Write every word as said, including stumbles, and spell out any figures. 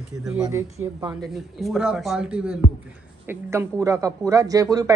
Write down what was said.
ये देखिए बांधनी, पूरा party wear look है एकदम पूरा का पूरा जयपुरी।